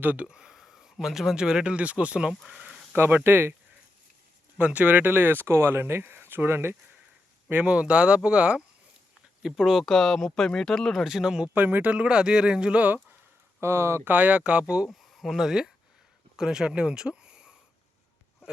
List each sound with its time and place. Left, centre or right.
0.0 s speech: right
0.3 s speech: centre
2.3 s speech: centre
2.6 s a sound: centre
2.9 s speech: right
4.5 s speech: centre; by 6.7 s right
7.5 s speech: centre
9.8 s speech: centre
11.0 s speech: centre
11.5 s speech: right
13.6 s speech: right
14.0 s speech: right
15.1 s speech: centre